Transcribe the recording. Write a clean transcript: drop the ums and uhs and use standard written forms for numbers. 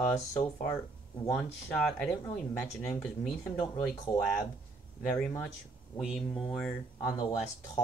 So far, Oneshot, I didn't really mention him because me and him don't really collab very much. We more on the less talk.